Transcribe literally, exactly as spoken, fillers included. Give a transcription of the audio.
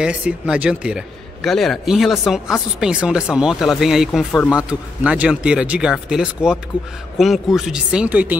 S na dianteira. Galera, em relação à suspensão dessa moto, ela vem aí com o formato na dianteira de garfo telescópico, com um curso de cento e oitenta.